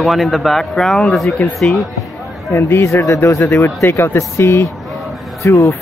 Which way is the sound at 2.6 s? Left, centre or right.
Left.